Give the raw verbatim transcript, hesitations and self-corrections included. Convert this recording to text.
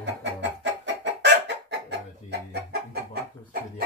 Äh, die Inkubators für die.